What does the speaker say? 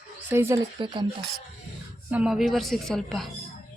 ಸೈಜಲ್ಲಿ ಇಕ್ಬೇಕಂತ ನಮ್ಮ ವ್ಯೂವರ್ಸಿಗೆ ಸ್ವಲ್ಪ.